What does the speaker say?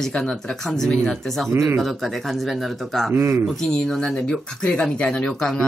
時間になったら缶詰になってさ、ホテルかどっかで缶詰になるとか、お気に入りのなんで、隠れ家みたいな旅館が。